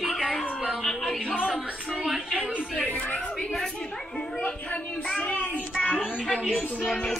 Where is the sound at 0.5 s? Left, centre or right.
Centre.